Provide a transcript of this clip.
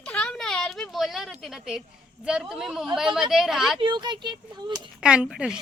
थांब ना यार, मी बोलणार होती ना तेच. जर तुम्ही मुंबईमध्ये राहत कान पडवी.